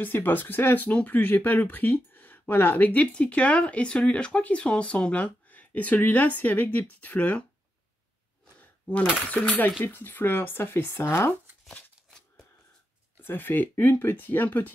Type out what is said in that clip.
Je sais pas ce que c'est non plus, j'ai pas le prix. Voilà, avec des petits cœurs. Et celui-là, je crois qu'ils sont ensemble. Hein. Et celui-là, c'est avec des petites fleurs. Voilà, celui-là avec les petites fleurs, ça fait ça. Ça fait un petit.